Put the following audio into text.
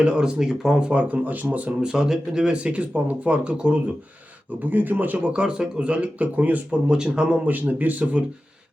Arasındaki puan farkının açılmasına müsaade etmedi ve 8 puanlık farkı korudu. Bugünkü maça bakarsak özellikle Konyaspor maçın hemen başında 1-0